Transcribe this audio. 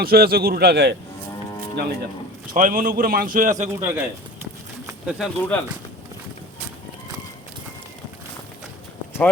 মাংস আছে গরুটার গায়ে, জানি যান 6 মণ উপরে মাংস আছে গরুটার গায়ে। দেখছেন গরুটার?